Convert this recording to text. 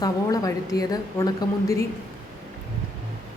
സവോള വഴറ്റിയത്, ഉണക്കമുന്തിരി.